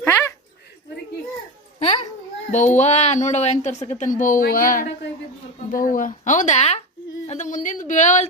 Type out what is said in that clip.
ಹಾ ಹಾ, ಬೌವ ನೋಡವ ಹೆಂಗ್ ತೋರ್ಸಕತ್ತಾನ ಬೌವ ಬೌವ. ಹೌದಾ? ಅದು ಮುಂದಿಂದ ಬೀಳವಲ್.